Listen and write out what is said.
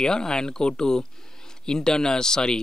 Here and go to internal, sorry,